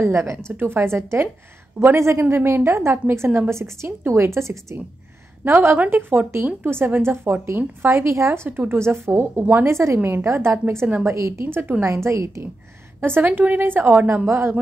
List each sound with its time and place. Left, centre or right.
0.0 s a woman's voice: right
2.2 s a woman's voice: right
5.4 s a woman's voice: right
7.9 s a woman's voice: right
8.5 s a woman's voice: right
11.4 s a woman's voice: right
11.8 s a woman's voice: right
13.0 s a woman's voice: right
14.0 s a woman's voice: right